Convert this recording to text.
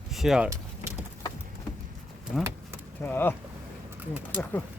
씨알. 응? 자, 이거.